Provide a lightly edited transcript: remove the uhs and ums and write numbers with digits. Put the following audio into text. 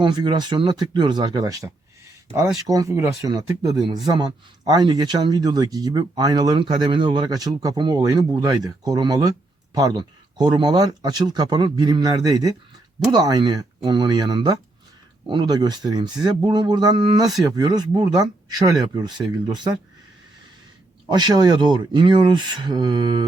Konfigürasyonuna tıklıyoruz arkadaşlar. Araç konfigürasyonuna tıkladığımız zaman aynı geçen videodaki gibi aynaların kademeli olarak açılıp kapama olayını buradaydı. Korumalı, pardon, korumalar açıl kapanır birimlerdeydi. Bu da aynı onların yanında. Onu da göstereyim size. Bunu buradan nasıl yapıyoruz? Buradan şöyle yapıyoruz sevgili dostlar. Aşağıya doğru iniyoruz.